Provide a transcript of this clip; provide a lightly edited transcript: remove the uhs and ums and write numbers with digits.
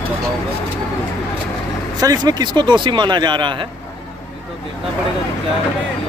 दबा होगा तो उसको भी रेस्क्यू किया जाएगा। सर, इसमें किसको दोषी माना जा रहा है? ये तो देखना पड़ेगा कि क्या है।